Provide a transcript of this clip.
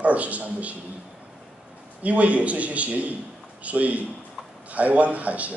23个协议，因为有这些协议，所以台湾海峡。